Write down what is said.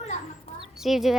See.